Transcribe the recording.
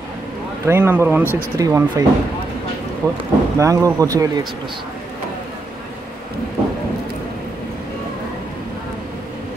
Train number 16315 Bangalore Kochuveli express.